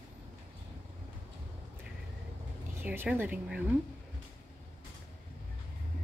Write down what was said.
Here's our living room.